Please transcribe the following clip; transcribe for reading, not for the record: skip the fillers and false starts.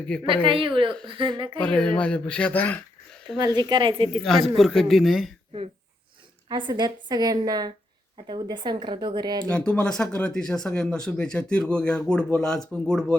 एक पर्याय नका येऊ, नका पर्याय येऊ. माझ्यापाशी आता. तुम्हाला जे करायचंय ते करणार आज परकत दिन आहे. असू द्यात सगळ्यांना. आता उद्या संक्रांत वगैरे आली. आणि तुम्हाला संक्रांतीच्या सगळ्यांना शुभेच्छा. तिरगो घ्या, गोड बोला. आज पण गोड बोला.